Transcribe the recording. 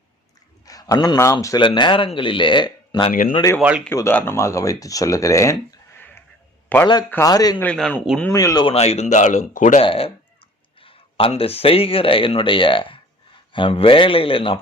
ஆனால் நாம் சில நேரங்களிலே, நான் என்னுடைய வாழ்க்கை உதாரணமாக வைத்து சொல்லுகிறேன், பல காரியங்களில் நான் உண்மையுள்ளவனாய் இருந்தாலும் கூட அந்த செய்கிற என்னுடைய வேலையில நான்